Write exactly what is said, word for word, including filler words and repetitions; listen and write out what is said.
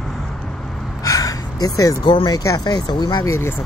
It says Gourmet Cafe, so we might be able to get some.